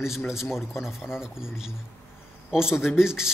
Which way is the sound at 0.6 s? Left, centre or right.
Centre.